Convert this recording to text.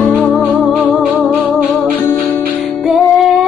Te.